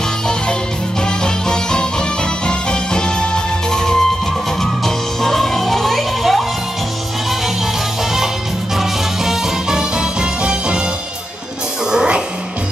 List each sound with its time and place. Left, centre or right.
1.0 s music: centre
8.7 s music: centre